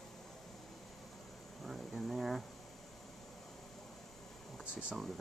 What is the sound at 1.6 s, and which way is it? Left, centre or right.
Speech, centre.